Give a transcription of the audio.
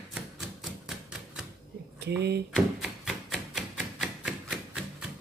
Okay.